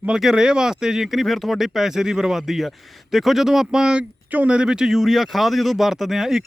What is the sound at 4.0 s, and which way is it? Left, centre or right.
Speech, right.